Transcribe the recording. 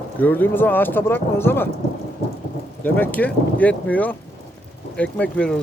Gördüğümüz zaman ağaçta bırakmıyoruz ama demek ki yetmiyor. Ekmek veriyoruz.